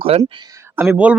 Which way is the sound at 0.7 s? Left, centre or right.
Right.